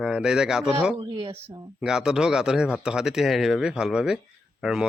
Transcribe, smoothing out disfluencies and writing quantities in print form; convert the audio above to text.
দে এতিয়া গাটো ধো। উহি আছো। গাটো ধো, গাটো ধুই ভাতটো খা, তেতিয়াহে হেৰি পাবি, ভাল পাবি। আৰু মই।